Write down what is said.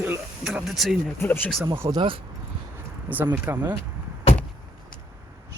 Tradycyjnie, jak w lepszych samochodach. Zamykamy.